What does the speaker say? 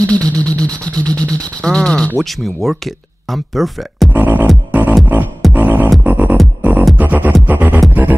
Watch me work it, I'm perfect.